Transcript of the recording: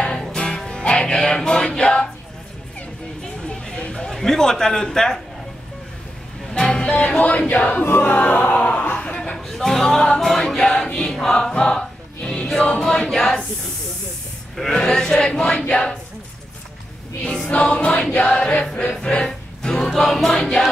Egér mondja. Mi volt előtte? Medve mondja, lova mondja, hi-ha-ha, kígyó mondja, hörcsög mondja, disznó mondja, röf, röf, röf, tyúkom mondja.